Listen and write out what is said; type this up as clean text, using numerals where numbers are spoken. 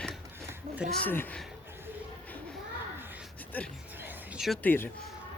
3, 3, 4.